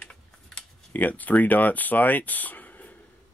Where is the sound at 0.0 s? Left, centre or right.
Centre.